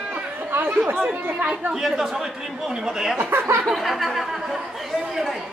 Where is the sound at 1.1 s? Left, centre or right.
Right.